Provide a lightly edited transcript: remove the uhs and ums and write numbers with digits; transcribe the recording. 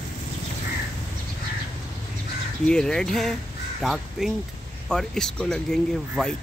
ये रेड है, dark pink, और इसको लगेंगे वाइट।